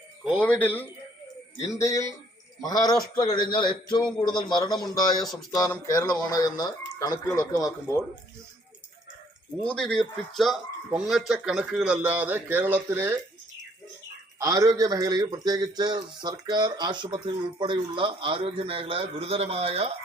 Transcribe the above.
കോവിഡിൽ ഇന്ത്യയിൽ മഹാരാഷ്ട്ര കഴിഞ്ഞാൽ ഏറ്റവും കൂടുതൽ മരണമുണ്ടായ സംസ്ഥാനം കേരളമാണ് എന്ന് കണക്കുകൾ വ്യക്തമാക്കുമ്പോൾ, ഊതി വീർപ്പിച്ച പൊങ്ങച്ച കണക്കുകളല്ലാതെ കേരളത്തിലെ ആരോഗ്യ മേഖലയിൽ, പ്രത്യേകിച്ച് സർക്കാർ ആശുപത്രികൾ ഉൾപ്പെടെയുള്ള ആരോഗ്യ മേഖല ഗുരുതരമായ